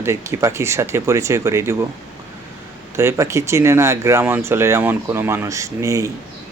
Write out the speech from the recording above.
কি পাখির সাথে পরিচয় করে দিব। তো এই পাখি চিনে না গ্রাম অঞ্চলের এমন কোনো মানুষ নেই।